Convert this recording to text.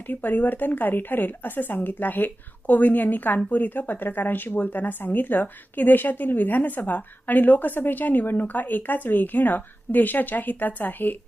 परिवर्तनकारी ठरेल असं सांगितलं आहे. कोविंद यांनी कानपूर इथं पत्रकारांशी बोलताना सांगितलं की देशातील विधानसभा आणि लोकसभेच्या निवडणुका एकाच वेळी घेणं देशाच्या हिताचं आहे.